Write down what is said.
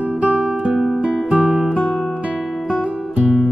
(no speech)